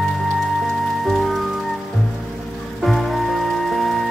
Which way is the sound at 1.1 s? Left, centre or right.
Centre.